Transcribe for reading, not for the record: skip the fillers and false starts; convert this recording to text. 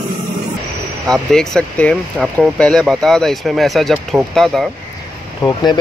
आप देख सकते हैं, आपको पहले बता था, इसमें मैं ऐसा जब ठोकता था, ठोकने पे।